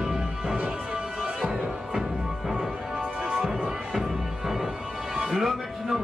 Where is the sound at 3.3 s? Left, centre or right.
Centre.